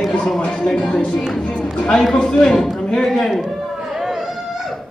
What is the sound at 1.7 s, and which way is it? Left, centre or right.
Speech, centre.